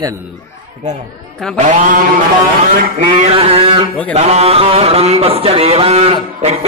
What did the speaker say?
ఓం నమో అగ్నేనః నమో రంబశ్చ దేవాన్.